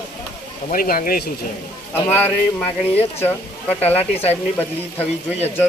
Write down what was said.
તમારી માંગણી શું છે? અમારી માગણી એ જ છે કે તલાટી સાહેબની બદલી થવી જોઈએ.